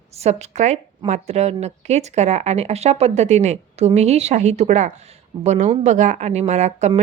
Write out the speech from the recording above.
Subscribe मात्र नक्कीच करा आणि अशा पद्धतीने तुम्हीही शाही तुकडा बनवून बघा आणि मला कमेंट.